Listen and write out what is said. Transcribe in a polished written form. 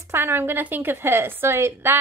Planner, I'm going to think of her. So that